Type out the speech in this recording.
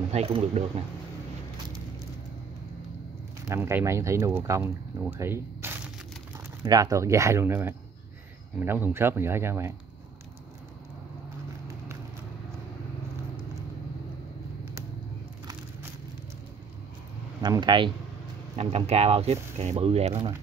Mình thấy cũng được được nè. 5 cây mai thủy nu công nu khỉ ra tược dài luôn đó bạn. Mình đóng thùng xốp mình gửi cho các bạn. 5 cây 500k bao ship, cây này bự đẹp lắm rồi.